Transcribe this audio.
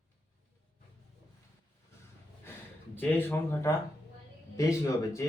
যে সংখ্যাটা বেশি হবে, যে